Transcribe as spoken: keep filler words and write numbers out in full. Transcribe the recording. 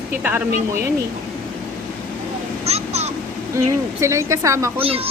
Tita Arming mo yan eh. Mm, sila yung kasama ko nung.